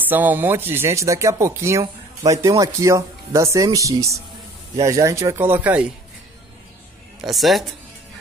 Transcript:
São um monte de gente. Daqui a pouquinho vai ter um aqui, ó, da CMX. Já já a gente vai colocar aí. Tá certo?